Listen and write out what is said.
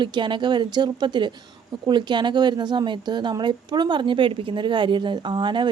കുളിക്കാനൊക്കെ വരും. ചെറുപ്പത്തിൽ കുളിക്കാനൊക്കെ വരുന്ന സമയത്ത് നമ്മളെപ്പോഴും പറഞ്ഞ് പേടിപ്പിക്കുന്നൊരു കാര്യമായിരുന്നു ആന.